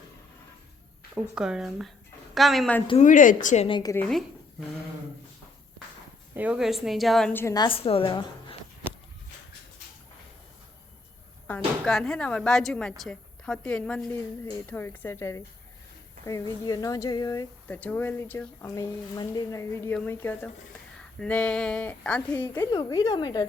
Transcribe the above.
ઉકળામાં કામ એમાં ધૂળ જ છે નીકળીની. યોગેશને જવાનું છે નાસ્તો લેવા. આ દુકાન હે ને અમારી બાજુમાં જ છે, હતિયન મંદિર એ થોડીક સેટેરી. કંઈ વિડીયો ન જોયો હોય તો જોવે લીજો, અમે એ મંદિરનો વિડીયો મૂક્યો હતો. ને આથી કેટલું કિલોમીટર?